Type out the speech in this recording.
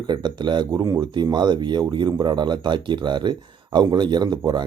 கட்டத்தில் குருமூர்த்தி மாதவியை ஒரு இரும்பு ராடால தாக்கிடுறாரு. அவங்களும் இறந்து போகிறாங்க.